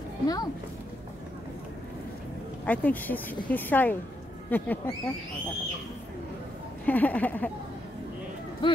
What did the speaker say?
No. I think he's shy.